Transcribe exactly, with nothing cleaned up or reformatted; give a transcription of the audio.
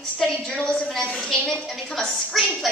Study journalism and entertainment and become a screenplay.